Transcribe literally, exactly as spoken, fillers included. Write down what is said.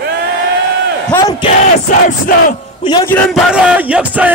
함께 싸웁시다. 여기는 바로 역사의.